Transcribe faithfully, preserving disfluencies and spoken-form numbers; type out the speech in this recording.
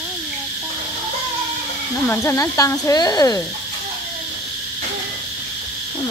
Nó mình cho nó tăng chứ.